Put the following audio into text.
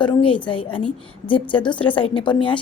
करून घ्यायचं आहे आणि झिपच्या दुसऱ्या साईडने पण मी अशी.